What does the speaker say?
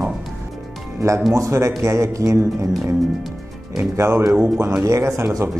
La atmósfera que hay aquí en KW cuando llegas a las oficinas.